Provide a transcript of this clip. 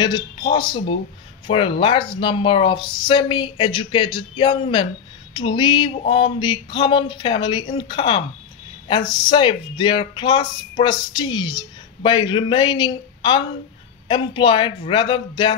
Made it possible for a large number of semi-educated young men to live on the common family income and save their class prestige by remaining unemployed rather than